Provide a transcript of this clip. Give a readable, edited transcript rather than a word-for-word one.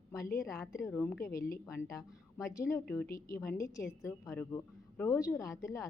మళ్ళీ రాత్రి రూమ్కి వెళ్ళి వంట, మధ్యలో డ్యూటీ ఇవన్నీ చేస్తూ పరుగు. రోజు రాత్రులు.